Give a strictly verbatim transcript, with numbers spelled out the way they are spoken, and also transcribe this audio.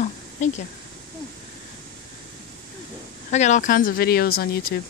Thank you. I got all kinds of videos on YouTube.